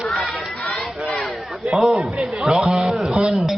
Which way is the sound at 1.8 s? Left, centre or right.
Centre.